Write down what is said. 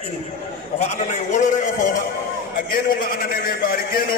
In oxa andoona yee wolore o xooxa a geenwanga andoona yee Bari.